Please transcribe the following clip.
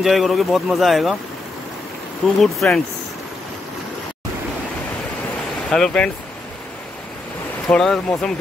Enjoy करोगे, बहुत मज़ा आएगा। Two good friends. Hello friends, थोड़ा सा मौसम।